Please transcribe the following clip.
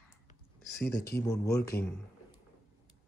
See the keyboard working.